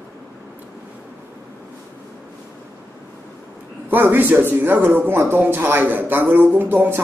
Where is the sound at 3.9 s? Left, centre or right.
Right.